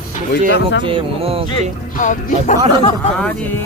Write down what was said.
먹지 먹지 못 먹지. 아니.